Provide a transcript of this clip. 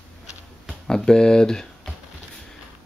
My bed.